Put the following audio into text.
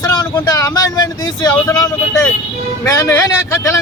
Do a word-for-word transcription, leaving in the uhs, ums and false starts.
అవసరం అనుకుంటే అమెండ్మెంట్ తీసి, అవసరం అనుకుంటే నేనే తెలంగాణ.